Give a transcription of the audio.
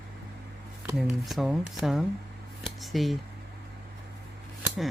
1 2 3 4